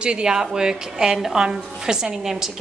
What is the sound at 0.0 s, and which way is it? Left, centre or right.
A woman's voice, centre.